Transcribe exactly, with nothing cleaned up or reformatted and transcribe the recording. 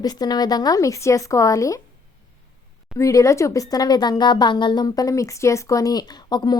చూపిస్తున్న విధంగా మిక్స్ చేసుకోవాలి. వీడియోలో చూపిస్తున్న విధంగా బంగాళదుంపలు మిక్స్ చేసుకొని ఒక.